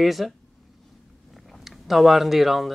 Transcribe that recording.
Deze, dat waren die randen.